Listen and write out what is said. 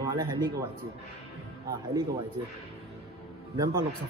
話咧，喺呢個位置，啊喺呢個位置260。